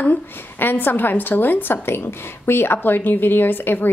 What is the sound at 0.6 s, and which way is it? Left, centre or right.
A woman's voice, left.